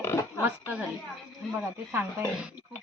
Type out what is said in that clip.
मस्त झाली. बघा, ते सांगता येईल.